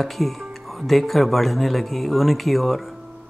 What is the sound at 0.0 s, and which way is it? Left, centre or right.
Speech, centre.